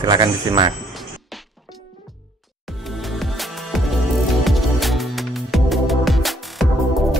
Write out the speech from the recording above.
Silakan disimak.